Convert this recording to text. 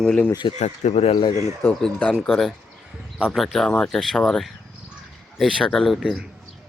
মিলেমিশে থাকতে পারি, আল্লাহ যেন তৌফিক দান করে আপনাকে আমাকে সবার। এই সকালে উঠে।